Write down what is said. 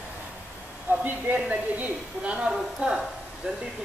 अभी देर लगेगी, पुराना रोग था, जल्दी ठीक।